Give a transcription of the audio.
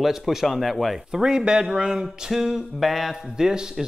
Let's push on that way. 3 bedroom, 2 bath. This is